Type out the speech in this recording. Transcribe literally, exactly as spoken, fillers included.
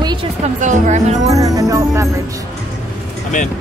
Waitress comes over, I'm gonna order an adult beverage. I'm in.